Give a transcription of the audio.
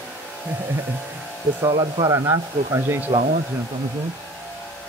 O pessoal lá do Paraná ficou com a gente lá ontem, jantamos juntos.